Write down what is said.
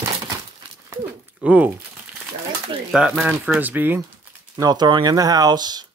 Ooh. Batman Frisbee. No throwing in the house.